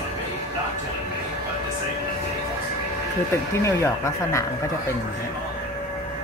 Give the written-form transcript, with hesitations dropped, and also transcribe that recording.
คือตึกที่นิวยอร์กลักษณะมันก็จะเป็นอย่างนี้